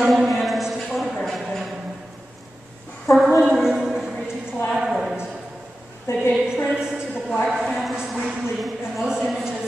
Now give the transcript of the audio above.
Panthers to photograph them. Purple and Ruth agreed to collaborate. They gave prints to the Black Panthers Weekly, and those images